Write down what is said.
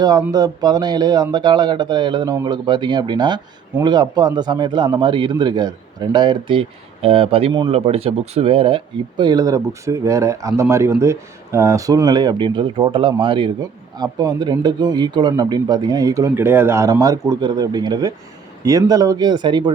அந்த 17 அந்த காலகட்டத்தில் எழுதுனவங்களுக்கு பார்த்தீங்க அப்படின்னா உங்களுக்கு அப்போ அந்த சமயத்தில் அந்த மாதிரி இருந்திருக்காது. 2013இல் படித்த புக்ஸு வேறு, இப்போ எழுதுகிற புக்ஸு வேறு. அந்த மாதிரி வந்து சூழ்நிலை அப்படின்றது டோட்டலாக மாறி இருக்கும். அப்போ வந்து ரெண்டுக்கும் ஈக்குவலன் அப்படின்னு பார்த்தீங்கன்னா ஈக்குவலன் கிடையாது. அரை மார்க் கொடுக்குறது அப்படிங்கிறது எந்த அளவுக்கு சரி.